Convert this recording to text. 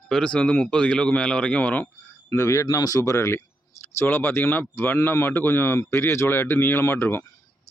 பெருசு வந்து 30 கிலோவுக்கு மேலே வரைக்கும் வரும். இந்த Vietnam super early சோளம் பார்த்திங்கன்னா வண்ணம் மட்டும் கொஞ்சம் பெரிய சோளையாட்டு நீளமாட்டு இருக்கும்.